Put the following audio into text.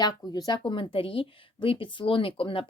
Дякую за коментарі. Ви під слоником.